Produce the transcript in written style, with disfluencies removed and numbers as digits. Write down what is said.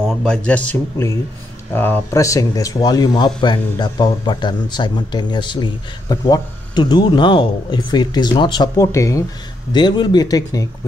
By just simply pressing this volume up and power button simultaneously. But what to do now if it is not supporting? There will be a technique.